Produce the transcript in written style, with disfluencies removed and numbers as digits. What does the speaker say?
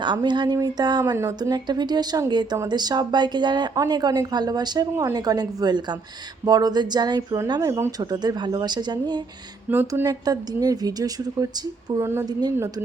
আমি হানিমিতা, আমার নতুন একটা ভিডিওর সঙ্গে তোমাদের সবাইকে জানাই অনেক অনেক ভালোবাসা এবং অনেক অনেক welcome. বড়দের জানাই প্রণাম এবং ছোটদের ভালোবাসা জানিয়ে নতুন একটা দিনের ভিডিও শুরু করছি। পুরনো দিনের নতুন।